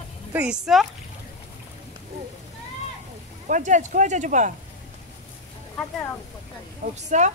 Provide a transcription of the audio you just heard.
또 있어? 과자 줘봐. 과자 없어. 없어?